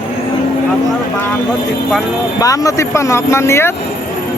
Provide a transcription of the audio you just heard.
আপনার 52 53। 52 53। আপনার নিয়ত?